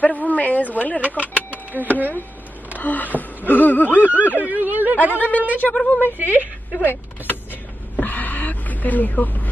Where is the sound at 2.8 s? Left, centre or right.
Left.